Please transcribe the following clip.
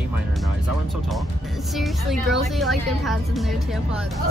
Mine or not. Is that why I'm so tall? Seriously, girls need like their pads and their tampons.